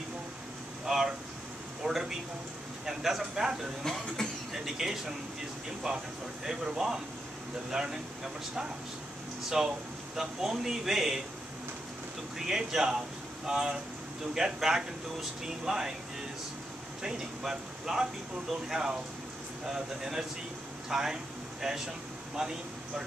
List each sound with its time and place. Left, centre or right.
0.8 s a sound: centre
2.8 s speech: centre
4.2 s speech: centre
4.6 s speech: centre
5.9 s speech: right
12.4 s speech: centre
17.0 s speech: centre